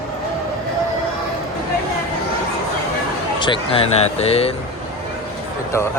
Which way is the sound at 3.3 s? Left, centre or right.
Centre.